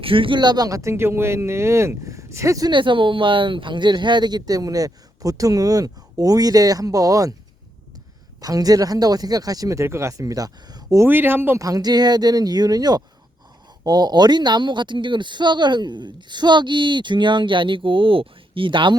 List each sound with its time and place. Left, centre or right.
0.0 s speech: right
2.6 s speech: right
8.4 s speech: right
11.0 s speech: right
11.6 s speech: right